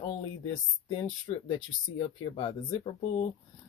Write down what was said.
Only this thin strip that you see up here by the zipper pull.